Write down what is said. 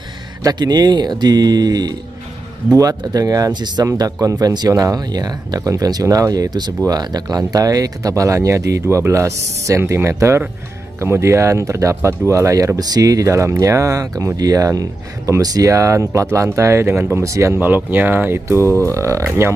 Dak ini dibuat dengan sistem dak konvensional ya. Dak konvensional yaitu sebuah dak lantai ketebalannya di 12 cm. Kemudian terdapat dua layar besi di dalamnya, kemudian pembesian plat lantai dengan pembesian baloknya itu.